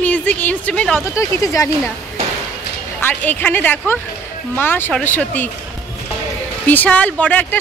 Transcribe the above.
Music instrument অতটা কিছু জানি না। আর এখানে দেখো মা সরস্বতী, বিশাল বড় একটা।